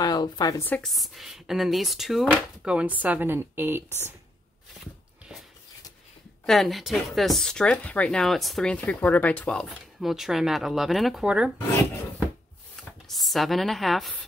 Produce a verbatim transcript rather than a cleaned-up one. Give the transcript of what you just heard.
Five and six, and then these two go in seven and eight. Then take this strip. Right now it's three and three quarter by twelve. We'll trim at eleven and a quarter, seven and a half,